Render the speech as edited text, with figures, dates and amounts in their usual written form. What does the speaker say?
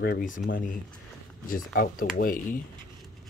Rary's money just out the way.